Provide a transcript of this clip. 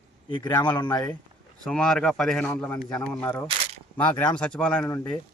ఈ గ్రామాలు ఉన్నాయి. సుమారుగా 1500 మంది జనం ఉన్నారు. మా గ్రామ సచివాలయం నుండి.